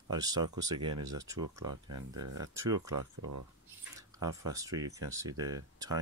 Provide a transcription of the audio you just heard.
Aristarchus again is at 2 o'clock, and at 3 o'clock or half past 3 you can see the